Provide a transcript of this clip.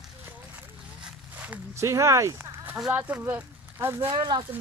Say hi. I have very lot of.